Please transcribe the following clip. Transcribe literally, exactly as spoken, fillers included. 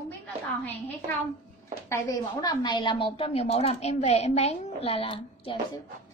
Không biết nó còn hàng hay không. Tại vì mẫu đầm này là một trong những mẫu đầm em về em bán là là chờ xíu.